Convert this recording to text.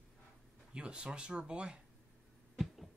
You a sorcerer, boy?